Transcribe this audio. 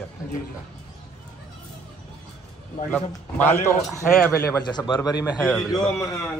जी। मतलब माल तो है अवेलेबल, जैसे बर्बरी में है। जो हम।